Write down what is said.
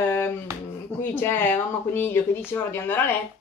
Qui c'è mamma coniglio che dice ora di andare a letto.